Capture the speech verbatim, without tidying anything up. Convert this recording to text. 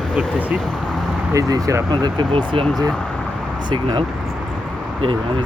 করতেছি। এই জিনিসের আপনাদেরকে বলছিলাম যে সিগন্যাল, এই আমি।